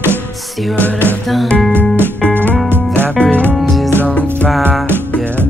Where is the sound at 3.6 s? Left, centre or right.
Centre.